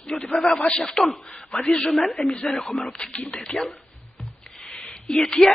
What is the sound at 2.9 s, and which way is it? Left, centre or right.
Speech, centre.